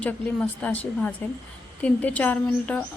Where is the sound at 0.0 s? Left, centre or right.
Centre.